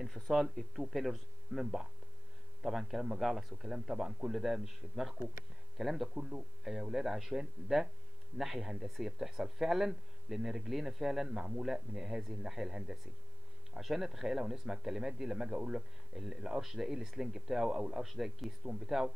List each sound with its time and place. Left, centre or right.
0.0 s speech: centre
17.7 s speech: right
18.0 s speech: centre